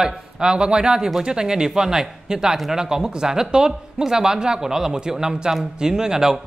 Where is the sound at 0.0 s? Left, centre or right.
Right.